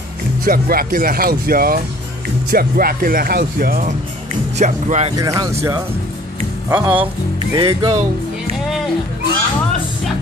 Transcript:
Chuck Rock in the house, y'all. Chuck Rock in the house, y'all. Chuck Rock in the house, y'all. Uh-oh. Here it goes. Yeah. Oh, shucks.